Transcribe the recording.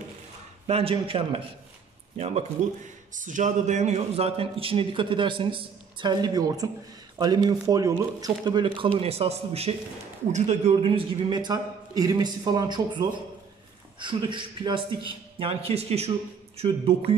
Bence mükemmel. Yani bakın bu sıcağa da dayanıyor. Zaten içine dikkat ederseniz telli bir hortum. Alüminyum folyolu. Çok da böyle kalın esaslı bir şey. Ucu da gördüğünüz gibi metal. Erimesi falan çok zor. Şuradaki şu plastik, yani keşke şu dokuyu